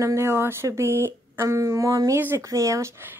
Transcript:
There will also be more music videos.